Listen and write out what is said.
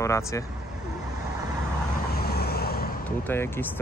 Restaurację. Tutaj jakiś.